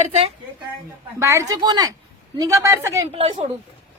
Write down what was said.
बाहेरचे? बाहेरचे कोण आहे? निघा बाहेर सगळे एम्प्लॉय सोडून.